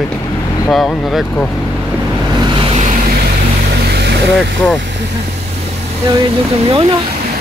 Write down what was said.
Pa on rekao. Evo jednog kamiona.